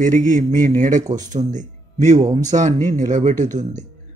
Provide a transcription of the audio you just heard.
పెరిగి మీ నీడకొస్తుంది, మీ వంశాన్ని నిలబెట్టుతుంది.